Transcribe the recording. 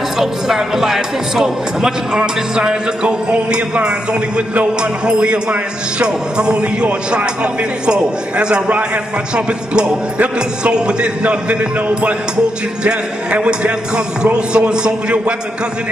Scope design Goliath scope. Much ominous signs that go only in lines, only with no unholy alliance to show. I'm only your triumphant foe. As I ride, as my trumpets blow, they'll consult, but there's nothing to know but molten death. And when death comes, grow, so insult your weapon, cause it.